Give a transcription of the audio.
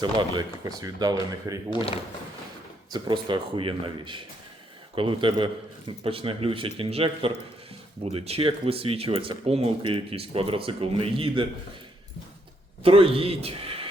Села, для якихось віддалених регіонів. Це просто охуєнна вещь. Коли у тебе почне глючить інжектор, буде чек висвічуватися, помилки якісь, квадроцикл не їде, троїть.